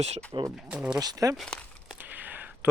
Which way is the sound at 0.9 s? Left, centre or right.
Right.